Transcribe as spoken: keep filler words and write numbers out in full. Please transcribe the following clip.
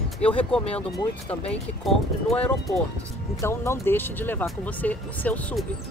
Eu recomendo muito também que compre no aeroporto. Então não deixe de levar com você o seu sub.